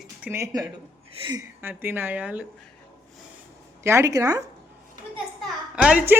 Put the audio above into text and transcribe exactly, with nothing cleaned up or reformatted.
తినేనాడు. తినాయాలు. యాడికి రా? అది.